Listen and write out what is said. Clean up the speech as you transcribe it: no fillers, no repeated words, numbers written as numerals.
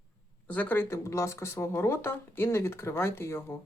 Закрийте, будь ласка, свого рота і не відкривайте його.